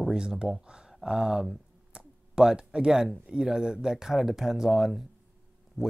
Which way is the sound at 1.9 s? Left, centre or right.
Centre.